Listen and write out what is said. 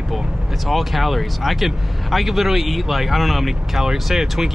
It's all calories. I could literally eat like, I don't know how many calories, say a Twinkie.